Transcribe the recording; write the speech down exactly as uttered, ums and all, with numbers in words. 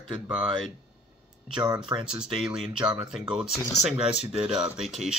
Directed by John Francis Daley and Jonathan Goldstein, the same guys who did uh, Vacation.